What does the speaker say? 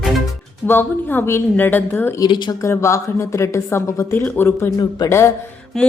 வவுனியாவில் நடந்த இருசக்கர வாகன திருட்டு சம்பவத்தில் ஒரு பெண் உட்பட